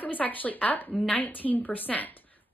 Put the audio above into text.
It was actually up 19%.